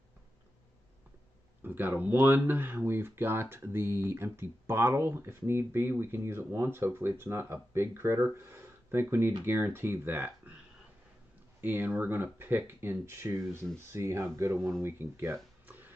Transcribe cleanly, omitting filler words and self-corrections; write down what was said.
We've got a 1. We've got the empty bottle. If need be, we can use it once. Hopefully it's not a big critter. I think we need to guarantee that. And we're going to pick and choose and see how good a one we can get.